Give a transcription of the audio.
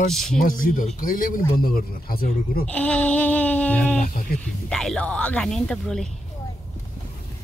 मस्जिदहरू कहिले पनि बन्द गर्दैन, थाहा छ एउटा कुरो? ए। याद राख के तिमी। डाइलग हान्यो नि त ब्रोले।